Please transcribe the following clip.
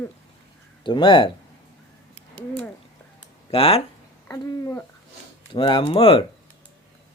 তোমার? কার? তোমার আম্মুর?